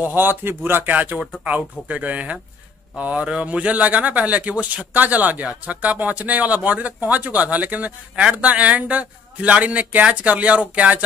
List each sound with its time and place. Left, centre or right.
0.0 s speech: right